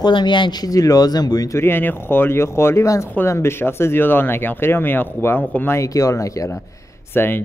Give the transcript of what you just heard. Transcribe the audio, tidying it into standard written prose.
خودم یه چیزی لازم بود اینطوری، یعنی خالی خالی. من خودم به شخص زیاد حال نکردم، خیلی هم می‌گن خوبه، اما خب من یکی حال نکردم سر این.